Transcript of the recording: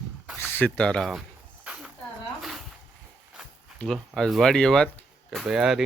સીતારામ. જો આજ વાડીએ વાત કે ભાઈ આ.